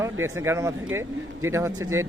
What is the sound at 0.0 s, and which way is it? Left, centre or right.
Speech, centre.